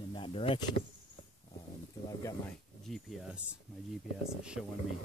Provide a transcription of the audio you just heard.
In that direction. Because I've got my GPS. My GPS is showing me.